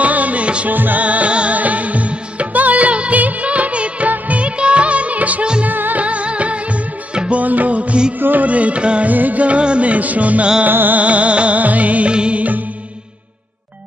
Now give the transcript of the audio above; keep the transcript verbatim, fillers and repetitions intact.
গানে শোনাই, বলো কি করে তাই গানে শোনাই, বলো কি করে তাই গানে শোনাই।